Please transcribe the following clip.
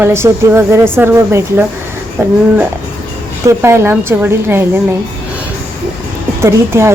मला शेती वगैरे सर्व भेटलं, पण ते पाहायला आमचे वडील राहिले नाही. तर इथे.